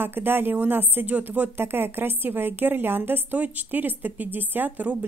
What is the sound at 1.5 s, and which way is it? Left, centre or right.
A woman's voice, right.